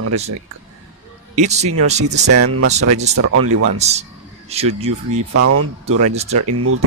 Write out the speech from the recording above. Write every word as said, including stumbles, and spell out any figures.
Each senior citizen must register only once. Should you be found to register in multiple